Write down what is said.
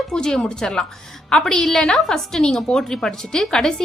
பூஜையை முடிச்சிடலாம். அப்படி இல்லைன்னா ஃபர்ஸ்ட் நீங்கள் போற்றி படிச்சுட்டு கடைசி